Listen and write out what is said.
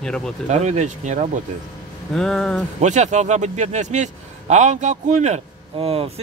Не работает. Второй датчик не работает. Вот сейчас должна быть бедная смесь, а он как умер, в